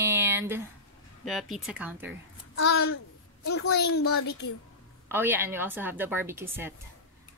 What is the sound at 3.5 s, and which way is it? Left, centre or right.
Speech, left.